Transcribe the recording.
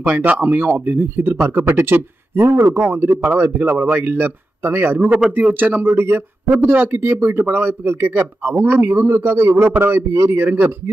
பாயிண்டா அமையும் அப்படின்னு எதிர்பார்க்கப்பட்டுச்சு. இவங்களுக்கும் வந்துட்டு பட வாய்ப்புகள் அவ்வளவா இல்லை. தன்னை அறிமுகப்படுத்தி வச்ச நம்மளுடைய பிரபுதேவா கிட்டேயே போயிட்டு பட வாய்ப்புகள் கேட்க அவங்களும் இவங்களுக்காக எவ்வளவு பட வாய்ப்பு ஏறி இறங்க.